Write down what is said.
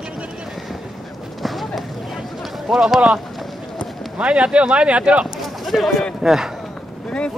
フォローフォロー。前に当てよう、前に当てろ。